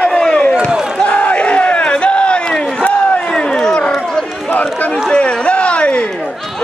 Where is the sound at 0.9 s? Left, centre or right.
Left.